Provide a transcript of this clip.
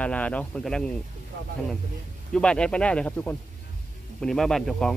าราเนาะเพิ่นกำลังทางนั้นอยู่บ้านแอดปานาเลยครับทุกคน วันนี้มาบ้านเจ้าของ